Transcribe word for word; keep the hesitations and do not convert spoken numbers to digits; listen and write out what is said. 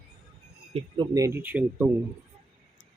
นี่รูปเนนที่เชียงตุง